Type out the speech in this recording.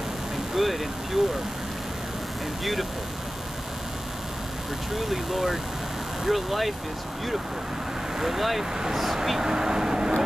and good and pure and beautiful. For truly, Lord, your life is beautiful. Your life is sweet. Your